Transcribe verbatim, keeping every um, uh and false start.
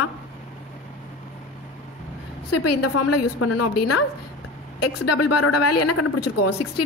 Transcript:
So இப்போ இந்த formula use பண்ணணும் அப்படின்னா எக்ஸ் டபுள் பாரோட வேல்யூ என்ன கண்டுபிடிச்சிருக்கோம்? சிக்ஸ்டி.